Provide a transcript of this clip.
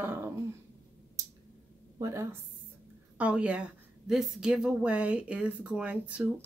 What else? Oh yeah, this giveaway is going to